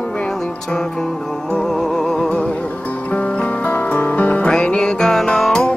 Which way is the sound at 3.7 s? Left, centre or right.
Left.